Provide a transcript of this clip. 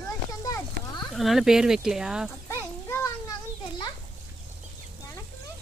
அதனால பேர் வைக்கலையா? அப்ப எங்க வாங்கினாங்கன்னு தெரியல எனக்குமே.